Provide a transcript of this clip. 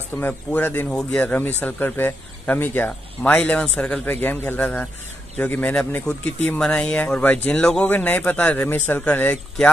तो मैं पूरा दिन हो गया रमी सर्कल पे, रमी क्या माई 11 सर्कल पे गेम खेल रहा था, जो कि मैंने अपनी खुद की टीम बनाई है। और भाई जिन लोगों को नहीं पता रमी सर्कल है क्या।